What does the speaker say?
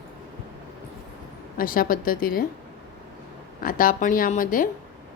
अशा पद्धतीने. आता आपण यामध्ये